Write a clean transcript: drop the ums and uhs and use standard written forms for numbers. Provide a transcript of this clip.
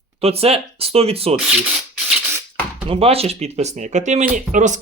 То це 100%. Ну, бачиш, підписник, а ти мені.